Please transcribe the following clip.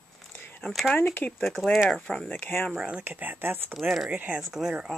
I'm trying to keep the glare from the camera. Look at that. That's glitter. It has glitter